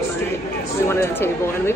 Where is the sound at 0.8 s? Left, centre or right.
Centre.